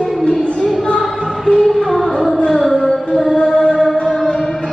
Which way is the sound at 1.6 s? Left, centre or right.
Centre.